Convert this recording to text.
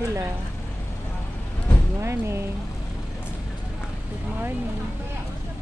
Sila. Good morning. Good morning.